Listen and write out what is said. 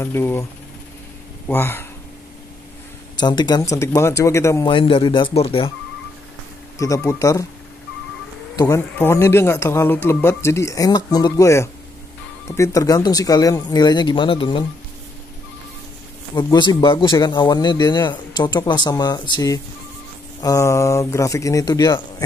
Aduh. Wah. Cantik kan? Cantik banget. Coba kita main dari dashboard ya. Kita putar. Tuh kan, pohonnya dia nggak terlalu lebat, jadi enak menurut gue ya. Tapi tergantung sih kalian nilainya gimana, teman-teman. Menurut gue sih bagus ya kan, awannya dianya cocok lah sama si grafik ini tuh dia.